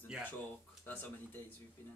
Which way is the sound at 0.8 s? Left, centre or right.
Left.